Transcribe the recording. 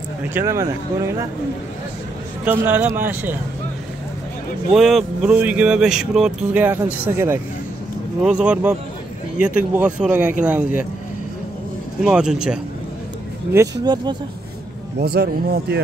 Akalar, mana ko'ringlar. Tutamlari mana shu. Bo'yi 1.25, 1.30 ga yaqin chiqsa kerak. Ro'zg'or bob yetuk bo'g'oz so'ragan akalarimizga. Xunojincha. Necha pul berdi bozor? Bozor 16.